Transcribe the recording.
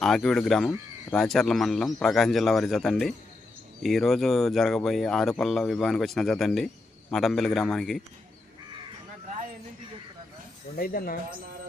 ఆకివీడు గ్రామం, రాచర్ల మండలం, ప్రకాశం జిల్లా వారి జత అండి. ఈరోజు జరగబోయే ఆరు పళ్ళ విభాగానికి వచ్చిన జత అండి మఠంపల్లి గ్రామానికి. రెండైదన్నా.